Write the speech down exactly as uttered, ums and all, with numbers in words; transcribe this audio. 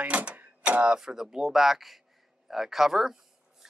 Uh, for the blowback uh, cover.